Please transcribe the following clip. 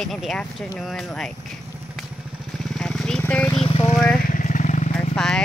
In the afternoon, like at 3:30, 4 or 5.